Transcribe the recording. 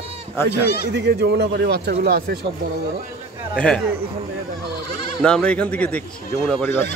আচ্ছা, এদিকে যমুনাপাড়ি বাচ্চাগুলো আছে সব বড় বড়। হ্যাঁ, এখান থেকে দেখা যাবে। না, আমরা এখান থেকে দেখছি যমুনাপাড়ি বাচ্চা।